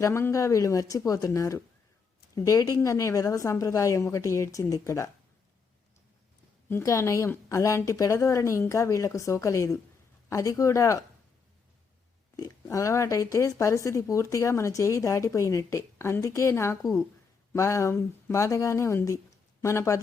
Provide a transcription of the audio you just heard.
క్రమంగా వీళ్ళు మర్చిపోతున్నారు. డేటింగ్ అనే వెధవ సంప్రదాయం ఒకటి ఏడ్చింది ఇక్కడ. ఇంకా నయం, అలాంటి పెడధోరణి ఇంకా వీళ్లకు సోకలేదు. అది కూడా అలవాటైతే పరిస్థితి పూర్తిగా మన చేయి దాటిపోయినట్టే. అందుకే నాకు బాధగానే ఉంది. మన